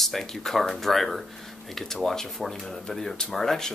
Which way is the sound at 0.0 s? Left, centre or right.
Centre.